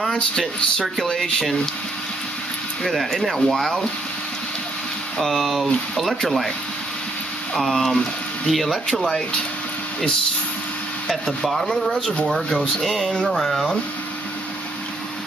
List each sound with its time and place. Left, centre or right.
0.1 s speech: centre
2.8 s speech: centre
5.2 s speech: centre
7.5 s speech: centre
11.1 s speech: centre
13.0 s speech: left
13.3 s speech: centre